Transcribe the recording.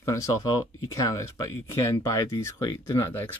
Spin itself out. You can, but you can buy these quite, they're not that expensive.